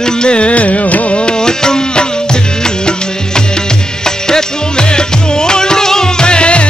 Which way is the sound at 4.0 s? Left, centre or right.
Left.